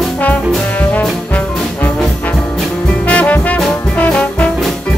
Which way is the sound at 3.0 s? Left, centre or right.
Centre.